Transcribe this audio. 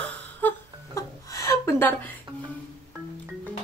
Bentar.